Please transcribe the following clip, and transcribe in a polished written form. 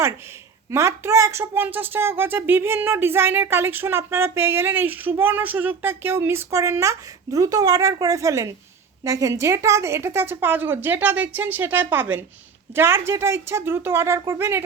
মাত্র 150 টাকা গজে বিভিন্ন ডিজাইনের কালেকশন আপনারা পেয়ে গেলেন। এই সুবর্ণ সুযোগটা কেউ মিস করেন না, দ্রুত অর্ডার করে ফেলেন। দেখেন যেটা এটাতে আছে 5 গজ, যেটা দেখছেন সেটাই পাবেন। যার যেটা ইচ্ছা দ্রুত অর্ডার করবেন। এটা।